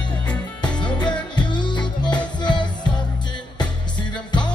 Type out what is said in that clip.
So when you possess something, you see them.